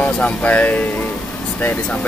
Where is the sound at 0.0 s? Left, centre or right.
Left.